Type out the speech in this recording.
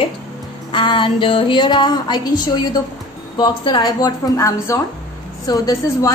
And here I can show you the box that I bought from Amazon. So this is one.